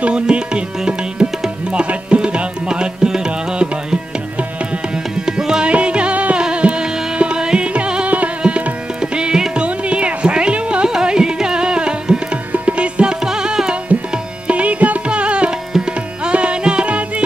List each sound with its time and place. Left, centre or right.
0.0 s music: centre
4.9 s tabla: centre
5.7 s music: right
8.4 s tabla: right
9.0 s music: centre
14.1 s tabla: right
15.7 s music: centre